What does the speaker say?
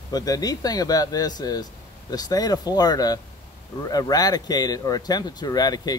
But the neat thing about this is the state of Florida eradicated or attempted to eradicate